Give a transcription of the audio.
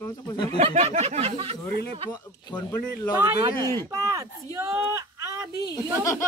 छोरीले फोन पनि लगाउँदैन। 5 यो आदि यो।